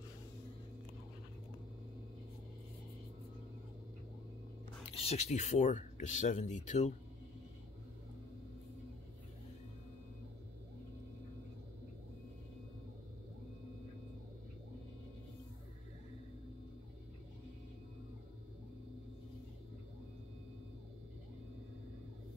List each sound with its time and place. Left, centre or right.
4.9 s speech: left